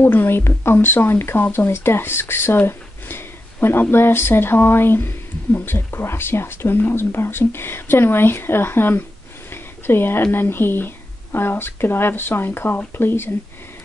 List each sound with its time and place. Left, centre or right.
0.0 s speech: left
9.5 s a sound: left
10.3 s speech: left